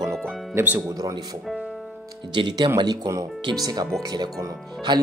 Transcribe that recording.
Kɔnɔ quoi, ne bɛ se k'o dɔrɔn de fɔ. Jeli tɛ Mali kɔnɔ k'i bɛ se ka bɔ kɛlɛ kɔnɔ hali.